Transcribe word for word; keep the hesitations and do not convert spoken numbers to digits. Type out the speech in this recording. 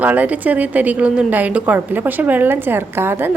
വളരെ ചെറിയ തരികളൊന്നും ഉണ്ടായതുകൊണ്ട് കുഴപ്പമില്ല. പക്ഷെ വെള്ളം ചേർക്കാതെ.